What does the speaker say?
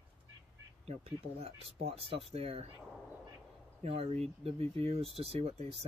You know, people that spot stuff there. You know, I read the reviews to see what they say.